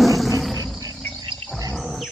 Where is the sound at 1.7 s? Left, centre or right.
Centre.